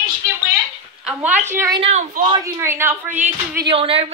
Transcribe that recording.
Michigan win? I'm watching it right now. I'm vlogging right now for a YouTube video, and everybody.